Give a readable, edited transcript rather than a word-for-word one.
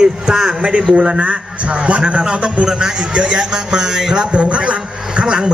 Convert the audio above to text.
สร้างไม่ได้บูรณะ วัดของเราต้องบูรณะอีกเยอะแยะมากมาย ครับผมข้างหลังข้างหลัง。